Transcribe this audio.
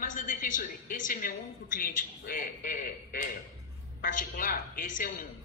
Mas da Defensoria, esse é meu único cliente particular? Esse é o único.